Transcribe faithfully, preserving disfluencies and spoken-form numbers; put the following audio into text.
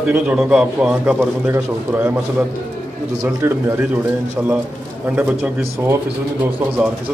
तीनों जोड़ों का आपको आँख का परगुंदे का शौक कराया। माशाल्लाह रिजल्टेड मियारी जोड़े हैं। इंशाल्लाह अंडे बच्चों की सौ फीसद नहीं दोस्तों, हज़ार फीसद।